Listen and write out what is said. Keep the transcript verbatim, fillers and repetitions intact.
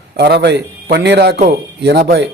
అరవై, పన్నీరాకు ఎనభై.